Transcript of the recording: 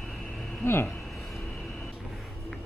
うん。